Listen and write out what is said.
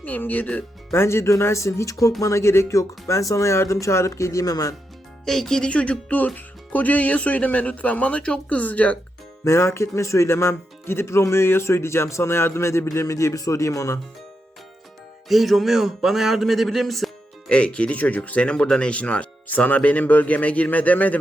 Miyim geri? Bence dönersin, hiç korkmana gerek yok. Ben sana yardım çağırıp geleyim hemen. Hey kedi çocuk, dur. Kocaya söyleme lütfen, bana çok kızacak. Merak etme, söylemem. Gidip Romeo'ya söyleyeceğim, sana yardım edebilir mi diye bir sorayım ona. Hey Romeo, bana yardım edebilir misin? Hey kedi çocuk, senin burada ne işin var? Sana benim bölgeme girme demedim.